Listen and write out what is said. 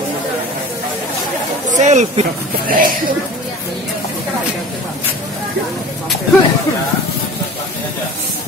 Selfie.